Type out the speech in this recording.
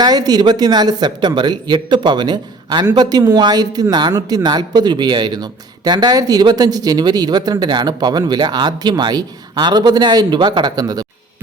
2024 സെപ്റ്റംബറിൽ 8 പവന് 53,440 രൂപയായിരുന്നു. 2025 ജനുവരി 22-നാണ് പവൻ വില ആദ്യമായി 60,000 രൂപ കടക്കുന്നത്.